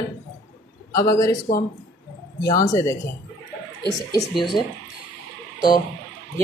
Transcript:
अब अगर इसको हम यहाँ से देखें, इस व्यू से, तो ये।